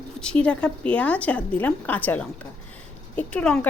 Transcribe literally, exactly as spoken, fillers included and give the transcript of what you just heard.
কুচিয়ে রাখা পেঁয়াজ আর দিলাম কাঁচা লঙ্কা। একটু লঙ্কা।